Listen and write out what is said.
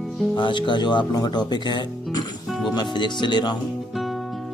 आज का जो आप लोगों का टॉपिक है वो मैं फिज़िक्स से ले रहा हूँ।